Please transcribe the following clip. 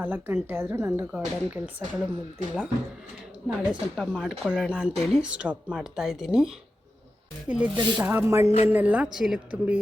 4 ಗಂಟೆ ಆದರೂ ನನ್ನ ಗಾರ್ಡನ್ ಕೆಲಸಗಳು ಮುಗ್ದಿಲ್ಲ. ನಾಳೆ ಸ್ವಲ್ಪ ಮಾಡ್ಕೊಳ್ಳೋಣ ಅಂತೇಳಿ ಸ್ಟಾಪ್ ಮಾಡ್ತಾಯಿದ್ದೀನಿ. ಇಲ್ಲಿದ್ದಂತಹ ಮಣ್ಣನ್ನೆಲ್ಲ ಚೀಲಕ್ಕೆ ತುಂಬಿ.